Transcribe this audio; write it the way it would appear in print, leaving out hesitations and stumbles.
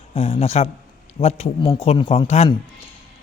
นะครับ วัตถุมงคลของท่าน